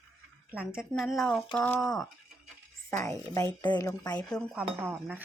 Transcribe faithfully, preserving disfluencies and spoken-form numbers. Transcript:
หลังจากนั้นเราก็ ใส่ใบเตยลงไปเพิ่มความหอมนะคะ